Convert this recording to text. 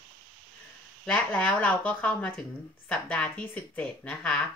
และแล้วเราก็เข้ามาถึงสัปดาห์ที่ 17 นะคะ